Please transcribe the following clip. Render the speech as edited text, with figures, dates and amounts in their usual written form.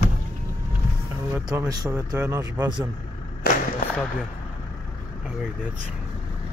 Evo ga Tomislave, to je naš bazen, evo ga stadion. Evo i djeca.